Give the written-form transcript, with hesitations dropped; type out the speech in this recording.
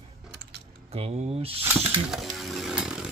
Go shoot.